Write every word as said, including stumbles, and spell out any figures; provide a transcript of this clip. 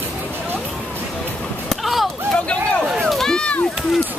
Oh! Go, go, go!